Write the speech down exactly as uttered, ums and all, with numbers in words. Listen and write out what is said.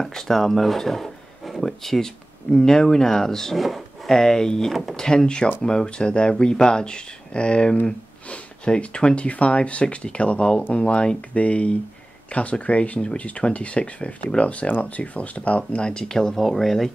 Maxstar motor, which is known as a ten shock motor. They're rebadged, um, so it's twenty-five sixty kilovolt, unlike the Castle Creations, which is twenty-six fifty, but obviously I'm not too fussed about ninety kilovolt really.